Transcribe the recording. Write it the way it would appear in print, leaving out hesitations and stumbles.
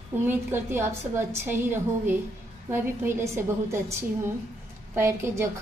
उम्मीद करती हूँ आप सब अच्छा ही रहोगे। मैं भी पहले से बहुत अच्छी हूँ। पैर के जख्म।